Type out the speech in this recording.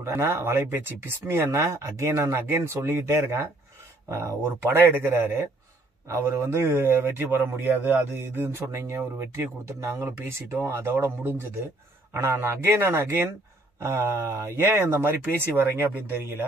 சொல்கிறேன்னா, வலைபேச்சு பிஸ்மி அண்ணா again and again சொல்லிக்கிட்டே இருக்கேன். ஒரு படம் எடுக்கிறாரு, அவர் வந்து வெற்றி பெற முடியாது அது இதுன்னு சொன்னீங்க, ஒரு வெற்றியை கொடுத்துட்டு நாங்களும் பேசிட்டோம், அதோட முடிஞ்சது. ஆனால் நான் again and again ஏன் இந்த மாதிரி பேசி வர்றீங்க அப்படின்னு தெரியல.